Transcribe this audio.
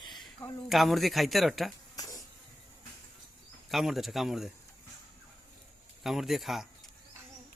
কামড় দিয়ে খাইতে রটা, কামড় দে, কামড় দে, কামড় দিয়ে খা।